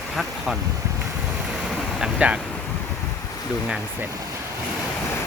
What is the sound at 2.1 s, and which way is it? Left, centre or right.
Speech, centre.